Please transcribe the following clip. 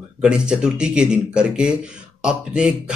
गणेश चतुर्थी के दिन करके अपने।